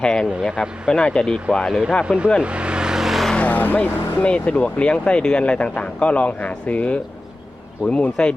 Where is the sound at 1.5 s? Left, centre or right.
Centre.